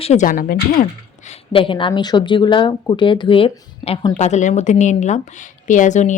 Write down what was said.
জানাবেন। হ্যাঁ, দেখেন আমি সবজিগুলো কুটে ধুয়ে এখন পাতিলের মধ্যে নিয়ে নিলাম, পেঁয়াজও নিয়ে।